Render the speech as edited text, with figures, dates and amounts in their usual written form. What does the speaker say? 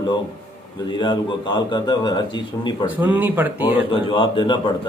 लोग वज़ीर आज़म को कॉल करता है, फिर हर चीज़ सुननी पड़ती है। सुननी पड़ती है। और उसका जवाब देना पड़ता।